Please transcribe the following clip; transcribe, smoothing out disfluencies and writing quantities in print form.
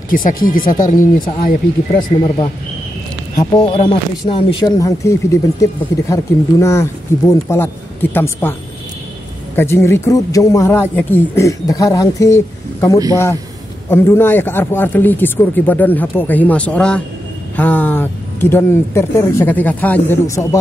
Ki sakhi ki satar ngi sa ai phi ki press namar ba hapoh Ramakrishna Mission hangthie phi dei ban tip ba ki dkhar kim duna, ki bun palat, ki tam spah. Ka jing recruit jong Maharaj ïa ki dkhar hangthie ka mut ba ym duna ïa ka 22 tylli ki skur kiba don hapoh ka Hima Sohra, ha ki don ter ter sha kata ka thaiñ naduh Sohbar.